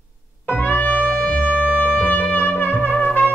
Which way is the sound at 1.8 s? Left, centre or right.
Left.